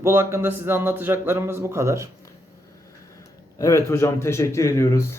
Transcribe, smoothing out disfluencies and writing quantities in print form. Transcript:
Futbol hakkında size anlatacaklarımız bu kadar. Evet hocam, teşekkür ediyoruz.